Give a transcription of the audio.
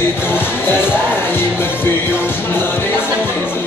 Te lány, én meg fiú, na nézd.